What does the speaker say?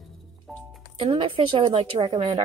Another fish I would like to recommend